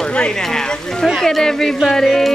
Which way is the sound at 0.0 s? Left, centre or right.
Centre.